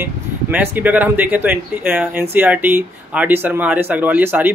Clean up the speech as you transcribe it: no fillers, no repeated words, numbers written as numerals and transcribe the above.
Maths की भी अगर हम देखें तो NCERT, RD Sharma, RS Agarwal, ये सारी।